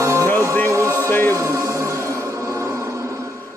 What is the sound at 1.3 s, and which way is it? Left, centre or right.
Music, right.